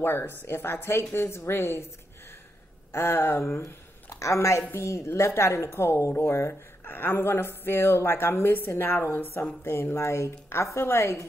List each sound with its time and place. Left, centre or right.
0.0 s a woman's voice: left
2.9 s a woman's voice: left
4.1 s a woman's voice: left